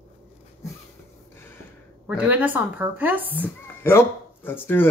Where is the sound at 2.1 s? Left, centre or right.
Centre.